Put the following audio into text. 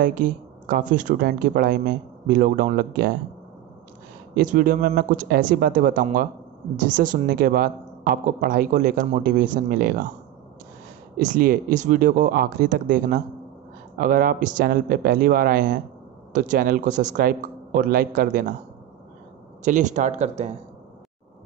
है कि काफ़ी स्टूडेंट की पढ़ाई में भी लॉकडाउन लग गया है। इस वीडियो में मैं कुछ ऐसी बातें बताऊंगा जिसे सुनने के बाद आपको पढ़ाई को लेकर मोटिवेशन मिलेगा, इसलिए इस वीडियो को आखिरी तक देखना। अगर आप इस चैनल पे पहली बार आए हैं तो चैनल को सब्सक्राइब और लाइक कर देना। चलिए स्टार्ट करते हैं।